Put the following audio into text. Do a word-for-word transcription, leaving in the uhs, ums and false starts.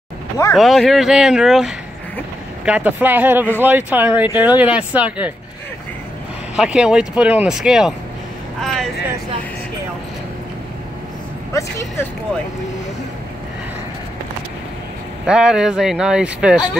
Well, here's Andrew. Got the flathead of his lifetime right there. Look at that sucker. I can't wait to put it on the scale. Uh, it's gonna snap the scale. Let's keep this boy. That is a nice fish, dude.